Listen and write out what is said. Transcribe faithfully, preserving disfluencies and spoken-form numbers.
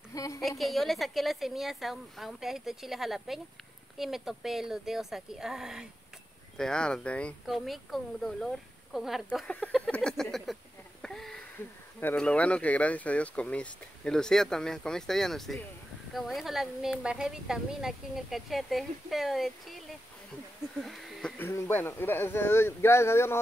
Es que yo le saqué las semillas a un, a un pedacito de chile jalapeño y me topé los dedos aquí. Ay. Te arde ahí. Comí con dolor, con ardor. Pero lo bueno que gracias a Dios comiste. Y Lucía también, ¿comiste bien, Lucía? Sí. Como dijo, la, me embarré vitamina aquí en el cachete, pero de chile. Bueno, gracias a Dios, gracias a Dios nosotros.